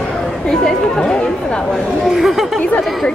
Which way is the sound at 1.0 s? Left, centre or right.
Centre.